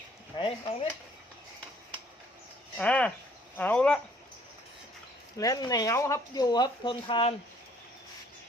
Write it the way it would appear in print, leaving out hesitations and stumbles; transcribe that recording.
ไหนลองดิ เอาละ แน่นเหนียวครับอยู่ครับทนทาน